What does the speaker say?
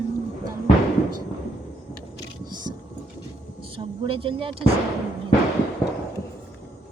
তালু সব ঘুরে চলে যাচ্ছে, সে আলু ঘুরে।